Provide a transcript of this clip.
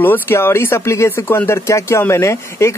close किया और इस एप्लीकेशन को अंदर क्या किया मैंने, एक